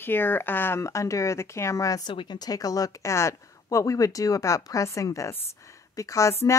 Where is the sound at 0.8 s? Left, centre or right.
Left.